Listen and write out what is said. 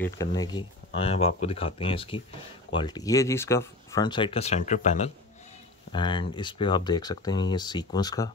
करने की। आए अब आपको दिखाते हैं इसकी क्वालिटी। ये जी इसका फ्रंट साइड का centre panel and इस पे आप देख सकते हैं ये सीक्वेंस का।